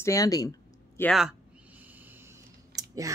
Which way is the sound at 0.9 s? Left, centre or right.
Centre.